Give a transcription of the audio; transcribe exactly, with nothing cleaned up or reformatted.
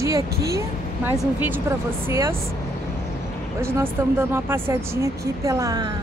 Dia aqui, mais um vídeo para vocês. Hoje nós estamos dando uma passeadinha aqui pela